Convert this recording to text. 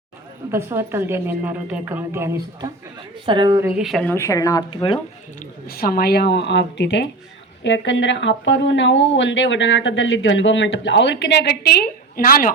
ಬಸವ ತಂದೆಯನ್ನೆಲ್ಲ ಹೃದಯಕ್ಕನ್ನು ಧ್ಯಾನಿಸುತ್ತಾ ಸರ್ವರಿಗೆ ಶರಣು ಶರಣಾರ್ಥಿಗಳು. ಸಮಯ ಆಗ್ತಿದೆ, ಯಾಕಂದ್ರೆ ಅಪ್ಪರು ನಾವು ಒಂದೇ ಒಡನಾಟದಲ್ಲಿದ್ದೀವಿ ಅನುಭವ ಮಂಟಪ. ಅವ್ರಕ್ಕಿಂತ ಗಟ್ಟಿ ನಾನು.